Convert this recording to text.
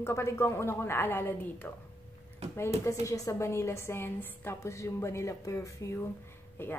Yung kapatid ko ang una kong naalala dito. Mahilig kasi siya sa vanilla scents, tapos yung vanilla perfume. Ayan.